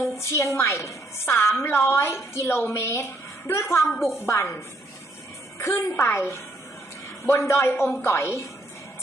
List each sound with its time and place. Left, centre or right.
0.0 s a woman's voice: left
5.5 s a child's voice: left